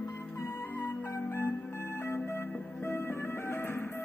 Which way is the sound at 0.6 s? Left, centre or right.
Left.